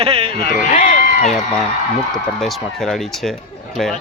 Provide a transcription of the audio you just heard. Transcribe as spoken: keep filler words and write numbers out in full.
મિત્રો, અહીંયા પણ મુક્ત પ્રદેશમાં ખેલાડી છે એટલે.